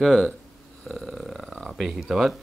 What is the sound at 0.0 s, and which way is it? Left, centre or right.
Speech, centre.